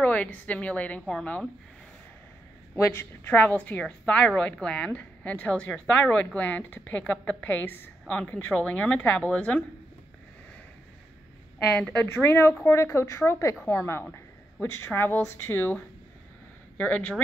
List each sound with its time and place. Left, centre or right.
0.0 s a woman's voice: left
2.7 s a woman's voice: left
11.9 s a woman's voice: left
12.3 s a woman's voice: left; by 17.2 s centre